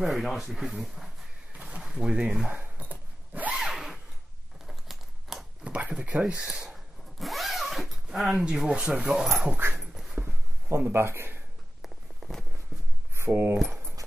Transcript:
Very nicely hidden within the back of the case. And you've also got a hook on the back for